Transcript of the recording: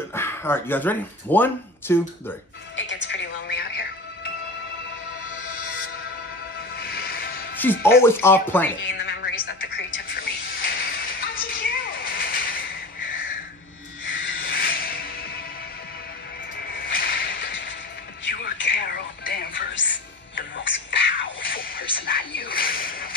All right, you guys ready? 1, 2, 3. It gets pretty lonely out here. She's always off planet. Regain the memories that the Kree took from me. Auntie Carol. You are Carol Danvers, the most powerful person I knew.